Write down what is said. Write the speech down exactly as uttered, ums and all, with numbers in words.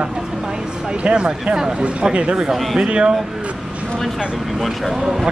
Camera, camera. Okay, there we go. Video. One sharp. It would be one sharp.